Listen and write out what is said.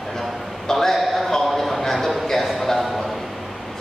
นะครับ ตอนแรกถ้าคลองมันจะทำงานก็มีแก๊สมาดันหัว